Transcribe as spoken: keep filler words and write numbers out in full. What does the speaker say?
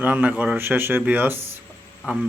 রান্না করার শেষে বিয়াস।